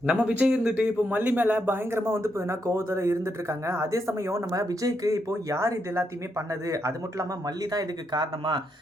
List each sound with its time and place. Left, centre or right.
0.0 s speech: centre; by 8.6 s right